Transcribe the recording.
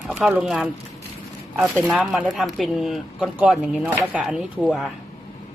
เอาเข้าโรงงาน เอาแต่น้ำมันแล้วทำเป็นก้อนๆอย่างนี้เนาะแล้วก็อันนี้ถั่ว